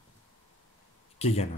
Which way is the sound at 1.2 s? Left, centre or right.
Centre.